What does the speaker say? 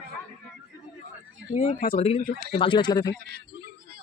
ये बाल ছিঁড়া ছিলাতে থাকে।